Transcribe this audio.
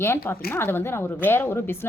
ஏன்னு பார்த்தீங்கன்னா அதை வந்து நான் ஒரு வேறு ஒரு பிஸ்னஸ்.